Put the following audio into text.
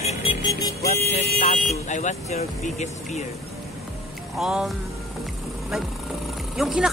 What's your status? What's your biggest fear? Yung